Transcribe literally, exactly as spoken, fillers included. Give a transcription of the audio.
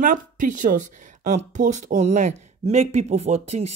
Snap pictures and post online, make people for things.